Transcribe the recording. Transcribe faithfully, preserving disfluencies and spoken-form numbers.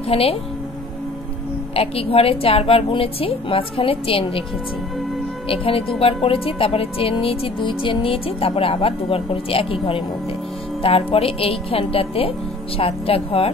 এখানে একই ঘরে চারবার বুনেছি, মাঝখানে চেন রেখেছি। এখানে দুবার করেছি, তারপরে চেন নিয়েছি, দুই চেন নিয়েছি, তারপরে আবার দুবার করেছি একই ঘরের মধ্যে। তারপরে এইখানটাতে সাতটা ঘর।